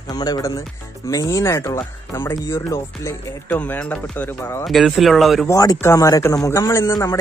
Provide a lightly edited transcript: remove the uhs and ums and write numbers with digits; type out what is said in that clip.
നമ്മുടെ ഇവിടെ നിന്ന് മെയിൻ ആയിട്ടുള്ള നമ്മുടെ ഈ ഒരു ലോഫ്റ്റിലെ ഏറ്റവും വേണ്ടപ്പെട്ട ഒരു പറവ, ഗൾഫിലുള്ള ഒരുപാട് ഇക്കാമാരൊക്കെ നമ്മൾ ഇന്ന് നമ്മുടെ